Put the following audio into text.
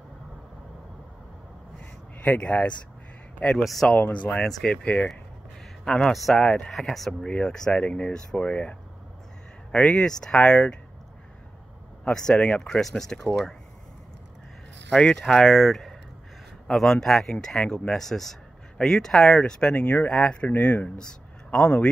Hey guys, Ed with Solomon's Landscape here. I'm outside. I got some real exciting news for you. Are you guys tired of setting up Christmas decor? Are you tired of unpacking tangled messes? Are you tired of spending your afternoons on the